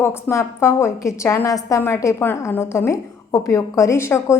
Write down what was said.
બોક્સમાં આપવા હોય કે ચા નાસ્તા માટે પણ આનો તમે ઉપયોગ કરી શકો.